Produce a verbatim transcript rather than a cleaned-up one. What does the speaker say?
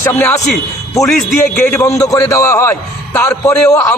সামনে আসি, পুলিশ দিয়ে গেট বন্ধ করে দেওয়া হয়। তারপরেও।